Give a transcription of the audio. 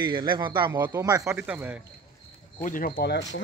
Levantar a moto, ou mais forte também. Cuide, João Paulo.